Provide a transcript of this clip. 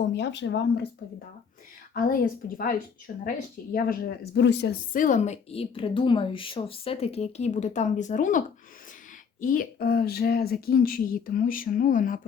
Я вже вам розповідала. Але я сподіваюся, що нарешті я вже зберуся з силами і придумаю, що все-таки, який буде там візерунок, і вже закінчу її, тому що, ну, вона.